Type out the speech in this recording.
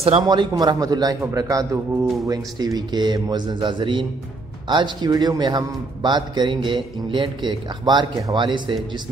अस्सलामु अलैकुम वरहमतुल्लाहि वबरकातुहू। विंग्स टीवी के मुअज़्ज़िज़ नाज़रीन, आज की वीडियो में हम बात करेंगे इंग्लैंड के एक अखबार के हवाले से, जिसमें।